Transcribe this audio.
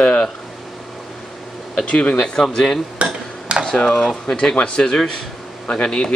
A tubing that comes in. So I'm going to take my scissors like I need